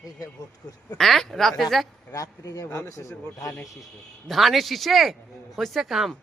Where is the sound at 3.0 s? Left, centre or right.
Left.